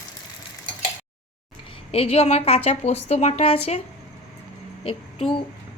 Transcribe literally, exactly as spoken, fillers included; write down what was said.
এই যে আমার কাঁচা পোস্ত বাটা আছে, একটু।